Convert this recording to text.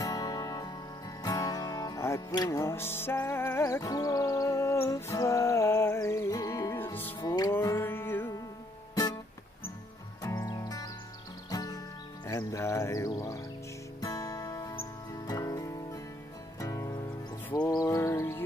I bring a sacrifice for you, and I watch for you.